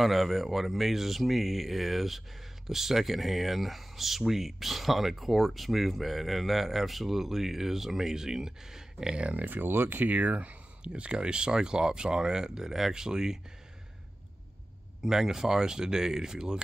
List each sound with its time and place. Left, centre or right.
0.0 s speech: centre; by 9.4 s right
9.4 s speech: right; by 13.4 s centre
15.0 s speech: centre